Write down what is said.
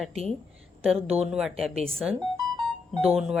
तर 2 वाट्या बेसन, 2.